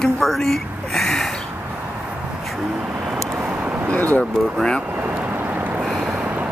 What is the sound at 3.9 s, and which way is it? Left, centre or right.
Speech, left.